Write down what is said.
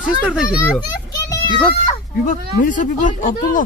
Ses nereden geliyor? Bir bak, bir bak Melisa, bir bak Abdullah.